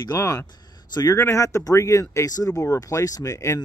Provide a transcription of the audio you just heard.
Gone. So you're going to have to bring in a suitable replacement. And